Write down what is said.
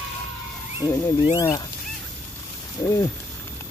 Ini dia.